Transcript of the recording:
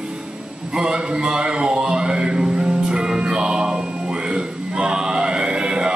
But my wife took off with my.